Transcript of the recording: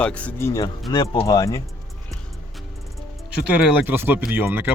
Так, сидіння непогані. 4 електросклопідйомника.